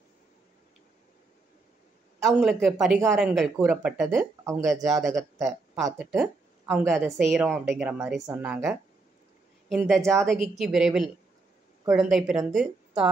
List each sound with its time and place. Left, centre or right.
2.2 s speech: centre
4.8 s speech: centre